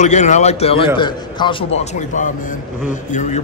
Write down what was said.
Again, I like that. I like that. College football 25, man. You're